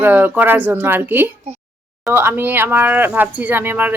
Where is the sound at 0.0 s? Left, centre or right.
Right.